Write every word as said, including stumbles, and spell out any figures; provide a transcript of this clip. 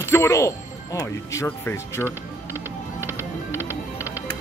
Do it all! Oh, you jerk face jerk.